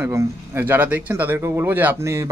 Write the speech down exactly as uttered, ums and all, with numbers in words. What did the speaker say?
এবং যারা দেখছেন তাদেরকেও বলবো যে আপনি।